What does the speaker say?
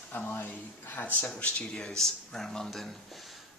And I had several studios around London.